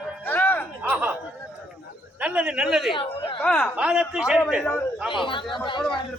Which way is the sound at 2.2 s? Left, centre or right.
Centre.